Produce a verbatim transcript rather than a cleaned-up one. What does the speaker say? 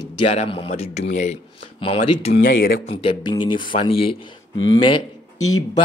Diyara Mamadi Doumbouya ye. Mamadi Doumbouya yɛrɛ tun tɛ Bingini fan ye, mais i ba.